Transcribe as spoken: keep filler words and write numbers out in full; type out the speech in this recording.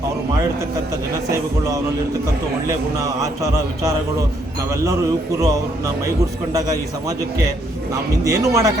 ಅವರು ಮಾಡಿರ್ತಕ್ಕಂಥ ಜನಸೇವೆಗಳು, ಅವರಲ್ಲಿರ್ತಕ್ಕಂಥ ಒಳ್ಳೆಯ ಗುಣ, ಆಚಾರ ವಿಚಾರಗಳು, ನಾವೆಲ್ಲರೂ ಯುವಕರು ಅವ್ರನ್ನ ಮೈಗೂಡಿಸ್ಕೊಂಡಾಗ ಈ ಸಮಾಜಕ್ಕೆ ನಮ್ಮಿಂದ ಏನು ಮಾಡೋಕೆ.